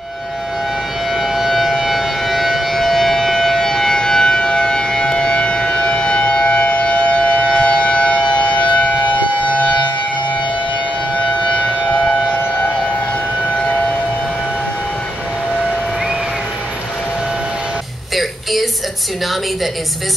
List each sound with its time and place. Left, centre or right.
1.1 s civil defense siren: centre; by 9.8 s left
11.1 s civil defense siren: left
18.1 s a sound: centre